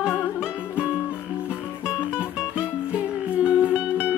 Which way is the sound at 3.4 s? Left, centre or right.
Centre.